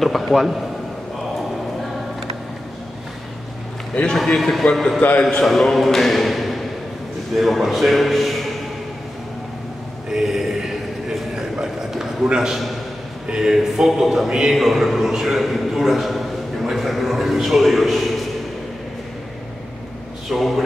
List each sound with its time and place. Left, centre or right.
0.0 s a man's voice: centre
3.9 s a man's voice: centre
4.4 s a man's voice: centre
10.1 s a sound: centre
12.3 s a man's voice: centre
20.2 s a man's voice: centre